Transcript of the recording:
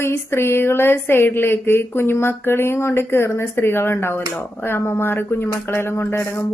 ഈ സ്ത്രീകളെ സൈഡിലേക്ക് ഈ കുഞ്ഞുമക്കളെയും കൊണ്ട് കയറുന്ന സ്ത്രീകളുണ്ടാവുമല്ലോ, അമ്മമാര് കുഞ്ഞുമക്കളെല്ലാം കൊണ്ട് എവിടെങ്കിലും.